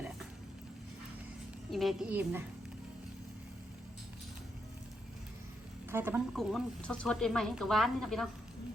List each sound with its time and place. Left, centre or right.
1.7 s speech: centre
5.9 s speech: centre